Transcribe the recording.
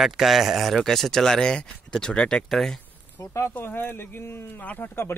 8 का हैरो कैसे चला रहे हैं? ये तो छोटा ट्रैक्टर है। छोटा तो है लेकिन 8-8 का।